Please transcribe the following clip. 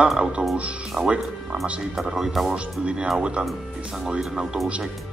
Autobus hauek, 16 eta 45 linea hauetan izango diren autobusek.